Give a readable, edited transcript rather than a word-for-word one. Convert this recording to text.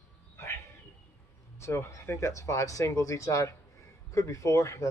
All right. So I think that's 5 singles each side. Could be 4.